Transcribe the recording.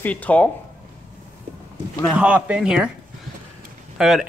Feet tall. When I hop in here, I got